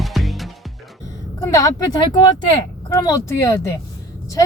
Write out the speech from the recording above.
근데 앞에 댈 것 같아. 그러면 어떻게 해야 돼?